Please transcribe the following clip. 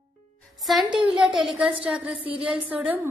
Sun டிவில telecast ஆகிற சீரியல்ஸோட.